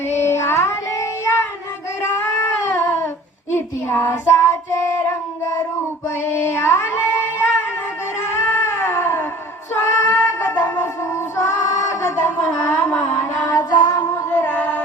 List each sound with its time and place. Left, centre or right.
0.1 s child singing: left
3.5 s a sound: left
4.1 s child singing: left
6.3 s a sound: left
10.0 s music: left
12.8 s music: left
13.4 s child singing: left
14.1 s music: left